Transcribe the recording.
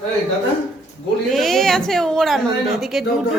এ আছে ওর আনন্দ, এদিকে ডুডু।